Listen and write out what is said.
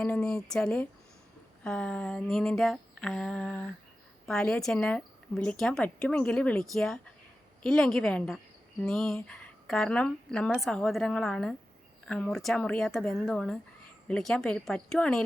എന്ന് വെച്ചാൽ നീ നിന്റെ പാലിയച്ചനെ വിളിക്കാൻ പറ്റുമെങ്കിൽ വിളിക്കുക, ഇല്ലെങ്കിൽ വേണ്ട. നീ കാരണം നമ്മൾ സഹോദരങ്ങളാണ്, മുറിച്ചാൽ മുറിയാത്ത ബന്ധമാണ്. വിളിക്കാൻ പറ്റുവാണെങ്കിൽ.